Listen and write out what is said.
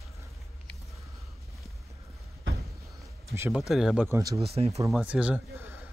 Mi się bateria chyba kończy, bo dostałem informację, że